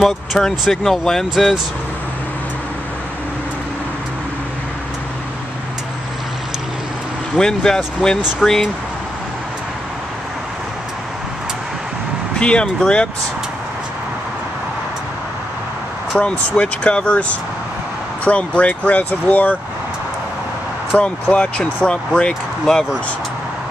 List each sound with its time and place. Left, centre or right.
0.4 s speech: centre
1.3 s speech: centre
7.3 s speech: centre
8.4 s speech: centre
12.4 s speech: left
16.2 s speech: left
21.0 s speech: left